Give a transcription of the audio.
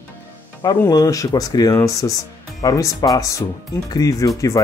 Para um lanche com as crianças, para um espaço incrível que vai